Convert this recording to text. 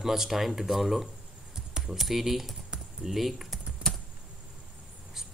Much time to download. So cd leaked.